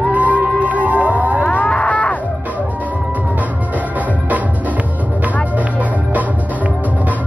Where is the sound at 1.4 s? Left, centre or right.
Left.